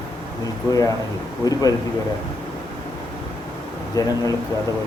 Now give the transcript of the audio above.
നിൽക്കുകയാണെങ്കിൽ ഒരു പരിധിവരെ ജനങ്ങൾക്ക് അതുപോലെ.